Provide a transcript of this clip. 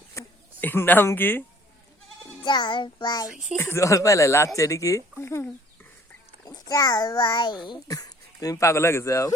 এর নাম কি? জলপাই। জলপাই লাচ্ছে। এটি কি? জলপাই। তুমি পাগল হয়ে গেছো।